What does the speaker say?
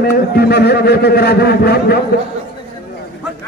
Team में एक।